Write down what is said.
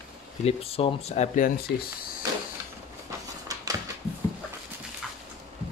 Philips Homes Appliances.